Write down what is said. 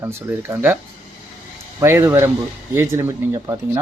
சொல்லியிருக்காங்க. வயது வரம்பு, ஏஜ் லிமிட் நீங்கள் பார்த்தீங்கன்னா.